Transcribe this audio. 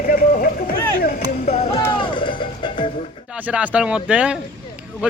আছে রাস্তার মধ্যে।